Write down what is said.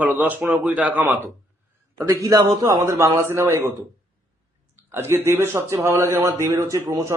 ভালো, 10-15 কোটি টাকা কামাতো। তাতে কি লাভ হতো? আমাদের বাংলা সিনেমা এগোতো। আজকে দেবের সবচেয়ে ভালো লাগে আমার, দেবের হচ্ছে প্রমোশন।